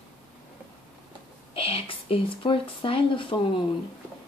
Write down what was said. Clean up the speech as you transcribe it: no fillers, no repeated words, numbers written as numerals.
X is for xylophone.